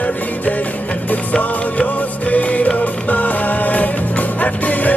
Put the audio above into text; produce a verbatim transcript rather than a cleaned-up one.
Day, and it's all your state of mind. At the